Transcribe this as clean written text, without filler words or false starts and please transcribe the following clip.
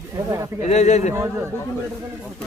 এই যে, এই যে, এই যে।